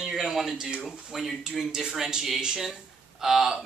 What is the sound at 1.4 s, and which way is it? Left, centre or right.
Speech, centre.